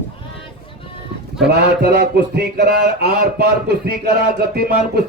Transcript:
चला चला, कुस्ती करा, आर पार कुस्ती करा, गतिमान कुस्ती.